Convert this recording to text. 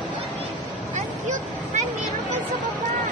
Ang cute! Ay, meron pa sa baba.